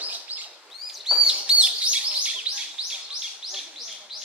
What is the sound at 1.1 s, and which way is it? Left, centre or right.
Chirp, right.